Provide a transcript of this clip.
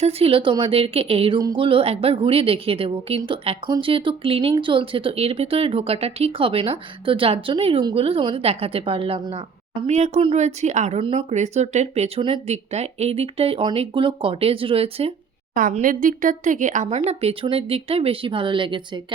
ইচ্ছা ছিল তোমাদেরকে এই রুমগুলো একবার ঘুরিয়ে দেখিয়ে দেবো, কিন্তু এখন যেহেতু ক্লিনিং চলছে তো এর ভেতরে ঢোকাটা ঠিক হবে না, তো যার জন্য এই রুমগুলো তোমাদের দেখাতে পারলাম না। আমি এখন রয়েছি আরণ্যক রিসোর্টের পেছনের দিকটায়। এই দিকটায় অনেকগুলো কটেজ রয়েছে। সামনের দিকটার থেকে আমার না পেছনের দিকটাই বেশি ভালো লেগেছে।